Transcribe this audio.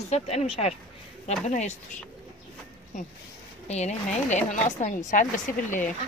بالظبط أنا مش عارفه، ربنا يستر. هي نايمة اهي، لأن أنا أصلا ساعات بسيب.